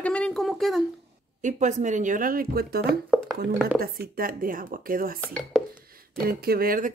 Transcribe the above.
Que miren cómo quedan. Y pues miren, yo la licué toda con una tacita de agua. Quedó así. Miren qué verde.